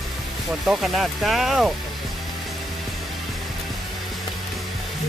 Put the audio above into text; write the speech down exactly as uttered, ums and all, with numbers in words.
ฝนตกขนาดเจ้า